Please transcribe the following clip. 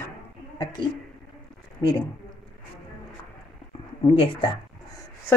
Aquí, miren, ya está.